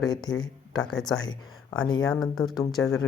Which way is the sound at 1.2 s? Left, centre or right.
Centre.